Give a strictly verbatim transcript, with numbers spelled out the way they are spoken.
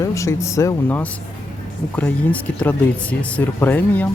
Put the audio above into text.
Це у нас українські традиції. Сир премія.